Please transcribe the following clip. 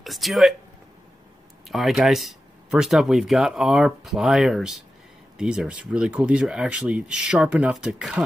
Let's do it. All right, guys. First up, we've got our pliers. These are really cool. These are actually sharp enough to cut.